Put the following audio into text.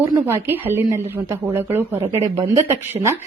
ಪೂರ್ಣವಾಗಿ ಹಲ್ಲಿನಲ್ಲಿರುವಂತಹ ಹುಳಗಳು ಹೊರಗಡೆ ಬಂದ ತಕ್ಷಣ.